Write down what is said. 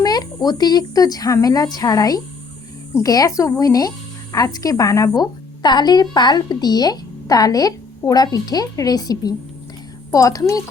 অতিরিক্ত ঝামেলা ছাড়াই গ্যাস ওভেনে আজকে বানাবো তালের পাল্প দিয়ে তালের পোড়া পিঠে রেসিপি। প্রথমেই।